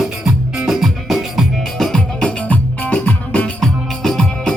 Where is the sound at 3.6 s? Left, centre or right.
Centre.